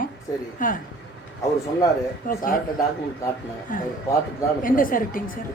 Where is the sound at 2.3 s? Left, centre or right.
Left.